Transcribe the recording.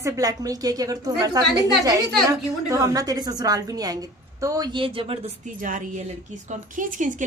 से ब्लैकमेल किया कि अगर तू हमारे साथ नहीं जाएगी ना तो हम ना तेरे ससुराल भी नहीं आएंगे। तो ये जबरदस्ती जा रही है लड़की, इसको हम खींच खींच के।